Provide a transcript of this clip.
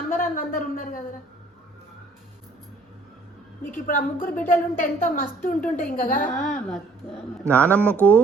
మన్మరాళ్ళు అందరు ఉన్నారు కదరా. నీకు ఇప్పుడు ఆ ముగ్గురు బిడ్డలు ఉంటే ఎంత మస్తు ఉంటుంటే ఇంకా కదా. నానమ్మకు.